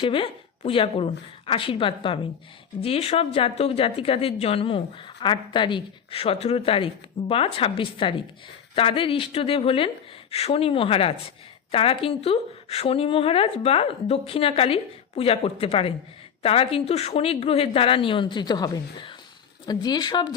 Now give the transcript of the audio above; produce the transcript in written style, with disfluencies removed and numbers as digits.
হিসেবে পূজা করুন, আশীর্বাদ পাবেন। যেসব জাতক জাতিকাদের জন্ম 8 তারিখ, 17 তারিখ বা 26 তারিখ, তাদের ইষ্টদেব হলেন শনি মহারাজ। তারা কিন্তু শনি মহারাজ বা দক্ষিণাকালীর পূজা করতে পারেন। তারা কিন্তু শনি গ্রহের দ্বারা নিয়ন্ত্রিত হবেন। যেসব